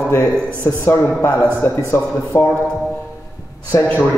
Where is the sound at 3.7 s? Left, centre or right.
Left.